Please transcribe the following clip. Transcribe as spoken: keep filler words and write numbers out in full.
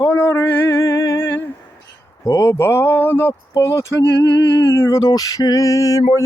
Кольори, оба на полотні в душі моїй.